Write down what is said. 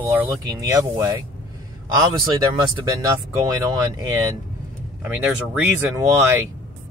Are looking the other way. Obviously, there must have been enough going on, and I mean, there's a reason why.